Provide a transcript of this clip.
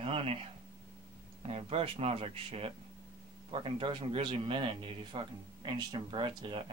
Honey. Yeah, breath smells like shit. Fucking throw some Grizzly Mint in, dude. You fucking instant breath.